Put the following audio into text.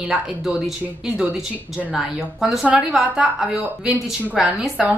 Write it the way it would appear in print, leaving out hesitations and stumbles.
2012, il 12 gennaio. Quando sono arrivata avevo 25 anni, stavo